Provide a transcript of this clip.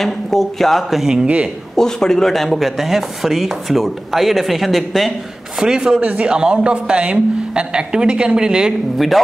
को क्या कहेंगे? उस पर्टिकुलर टाइम को कहते हैं फ्री फ्लोट। आइए डेफिनेशन देखते हैं। Free float is the amount of time an activity can be delayed without।